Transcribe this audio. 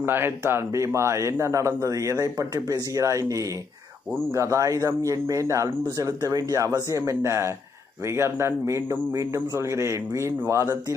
நகைத்தான். பீமா, என்ன நடந்தது? எதை பற்றி பேசுகிறாய் நீ? உன் கதாயுதம் என்மேல் அன்பு செலுத்த வேண்டிய அவசியம் என்ன? விகர்ணன், மீண்டும் மீண்டும் சொல்கிறேன், வீண் வாதத்தில்.